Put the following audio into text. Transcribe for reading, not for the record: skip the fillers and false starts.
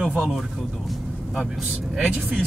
O valor que eu dou, sabe? É difícil.